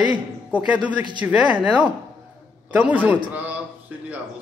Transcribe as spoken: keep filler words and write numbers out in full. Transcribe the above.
Aí, qualquer dúvida que tiver, né não? Tamo junto. Pra auxiliar.